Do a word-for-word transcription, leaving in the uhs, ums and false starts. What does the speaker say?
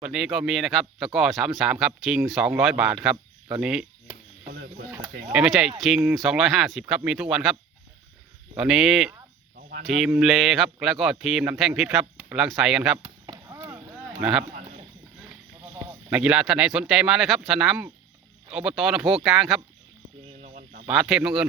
วันนี้ก็มีนะครับตะกร้อสามสามครับชิง สองร้อย บาทครับ ตอนนี้ เอ้ยไม่ใช่ชิง สองร้อยห้าสิบ ครับมีทุกวันครับ ตอนนี้ ทีมเลครับแล้วก็ทีมน้ำแท่งพิษครับกำลังใส่กันครับ นะครับ นักกีฬาท่านไหนสนใจมาเลยครับ สนาม อบตนโพกลางครับ ป่าเทพน้องเอิญ